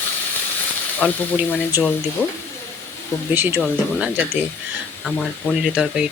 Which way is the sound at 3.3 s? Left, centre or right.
Centre.